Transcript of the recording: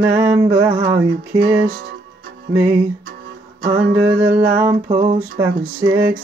Remember how you kissed me under the lamppost back on 6th.